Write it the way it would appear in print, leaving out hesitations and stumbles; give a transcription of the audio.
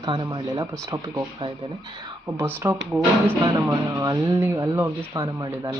ಸ್ನಾನ ಮಾಡಲಿಲ್ಲ, ಬಸ್ ಸ್ಟಾಪಿಗೆ ಹೋಗ್ತಾ ಇದ್ದೇನೆ. ಬಸ್ ಸ್ಟಾಪ್ಗೆ ಹೋಗಿ ಸ್ನಾನ ಅಲ್ಲೋಗಿ ಸ್ನಾನ ಮಾಡಿದ್ದಲ್ಲ.